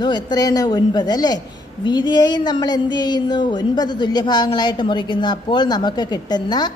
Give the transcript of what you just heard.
എത്രയാണ്? 9 അല്ലേ? വീതിയെയും നമ്മൾ എന്ത് ചെയ്യുന്നു? 9 തുല്യഭാഗങ്ങളായിട്ട് മുറിക്കുന്നു. അപ്പോൾ നമുക്ക് കിട്ടുന്ന